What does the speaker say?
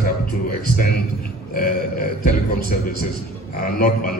Up to extend telecom services are not.